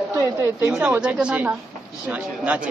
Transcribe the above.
对对，等一下我再跟他拿。拿。